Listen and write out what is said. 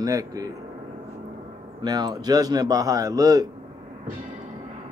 Connected. Now, judging it by how it looked,